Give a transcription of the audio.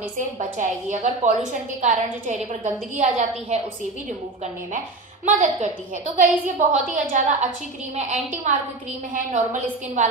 से बचाएगी। अगर पॉल्यूशन के कारण जो चेहरे पर गंदगी आ जाती है उसे भी रिमूव करने में मदद करती है। तो गाइस ये बहुत ही ज़्यादा अच्छी क्रीम है, anti mark cream है, नॉर्मल स्किन वालों।